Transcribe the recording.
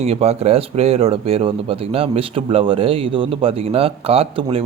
நீங்கள் பார்க்குற ஸ்ப்ரேயரோட பேர் வந்து பார்த்திங்கன்னா மிஸ்ட் ப்ளவரு. இது வந்து பார்த்திங்கன்னா காற்று மூலியமாக.